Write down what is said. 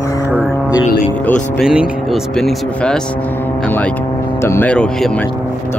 Hurt, literally. It was spinning super fast, and like the metal hit my